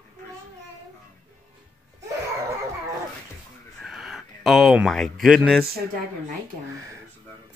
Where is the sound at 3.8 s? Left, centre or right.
Centre.